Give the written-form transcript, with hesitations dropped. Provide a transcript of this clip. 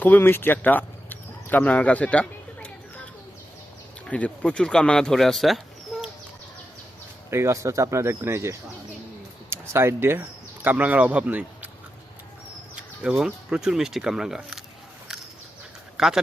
খুবই মিষ্টি একটা কামরাঙা গাছ এটা। এই যে প্রচুর কামরাঙা ধরে আছে এই গাছটাতে, আপনারা দেখবেন এই যে সাইড দিয়ে কামরাঙার অভাব নেই এবং প্রচুর মিষ্টি কামরাঙা। কাঁচা।